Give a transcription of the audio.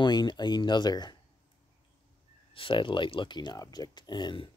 Another satellite looking object, and